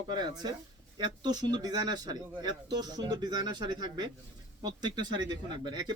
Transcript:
আছে। এত সুন্দর ডিজাইনার শাড়ি, এত সুন্দর ডিজাইনার শাড়ি থাকবে। প্রত্যেকটা শাড়ি দেখুন একবার, একে।